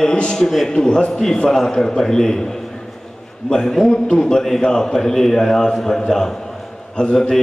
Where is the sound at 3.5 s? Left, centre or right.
Centre.